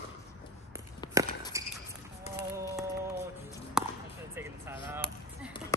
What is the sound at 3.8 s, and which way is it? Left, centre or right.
Basketball bounce, centre.